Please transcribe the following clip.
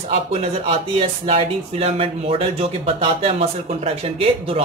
आपको नजर आती है sliding filament model, जो कि बताता है मसल कॉन्ट्रैक्शन के दौरान।